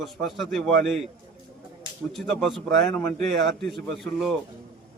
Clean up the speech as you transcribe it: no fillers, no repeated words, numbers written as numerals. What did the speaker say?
స్పష్టత ఇవ్వాలి. ఉచిత బస్సు ప్రయాణం అంటే ఆర్టీసీ బస్సుల్లో.